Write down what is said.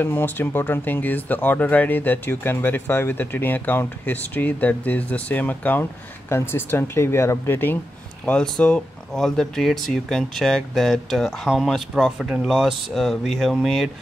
Most important thing is the order ID that you can verify with the trading account history that this is the same account consistently we are updating. Also, all the trades you can check that how much profit and loss we have made.